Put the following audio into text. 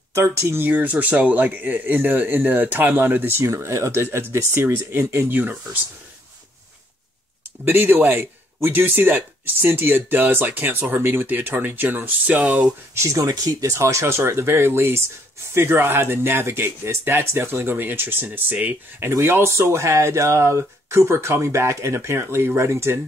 13 years or so, like in the timeline of this universe, of this series in universe. But either way, we do see that Cynthia does like cancel her meeting with the Attorney General, so she's going to keep this hush hush, or at the very least figure out how to navigate this. That's definitely going to be interesting to see. And we also had Cooper coming back, and apparently Reddington.